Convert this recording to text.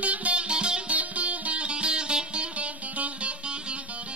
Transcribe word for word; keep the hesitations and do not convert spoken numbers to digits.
(no speech)